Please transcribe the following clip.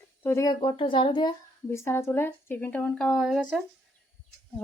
তো ওইদিকে ঘরটা ঝাড়ু দিয়ে বিছানা তুলে টিফিন টিফিন খাওয়া হয়ে গেছে।